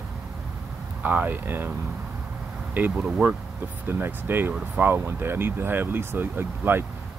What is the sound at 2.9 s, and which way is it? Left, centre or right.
Speech, centre.